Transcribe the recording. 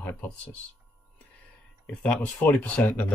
Hypothesis. If that was 40%, then